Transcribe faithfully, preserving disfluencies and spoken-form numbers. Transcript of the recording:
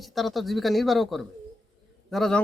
তারা তো জীবিকা নির্বাহ করবে। যারা।